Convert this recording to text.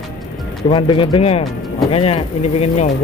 Cuman dengar-dengar, makanya ini pengen nyoba.